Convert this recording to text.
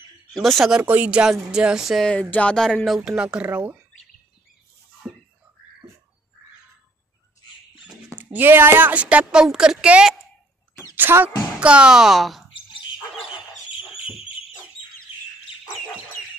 बस अगर कोई जैसे ज़्यादा रन आउट ना कर रहा हो। ये आया स्टेप आउट करके छक्का।